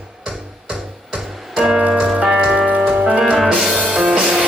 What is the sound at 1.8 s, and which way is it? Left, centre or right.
Music, right.